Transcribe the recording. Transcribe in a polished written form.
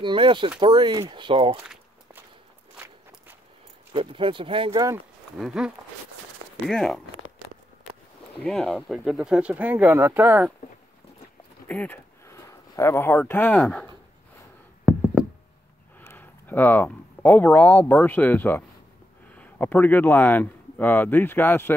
And miss at 3, so good defensive handgun. Yeah. Yeah, a good defensive handgun right there. You'd have a hard time. Overall, Bersa is a pretty good line. These guys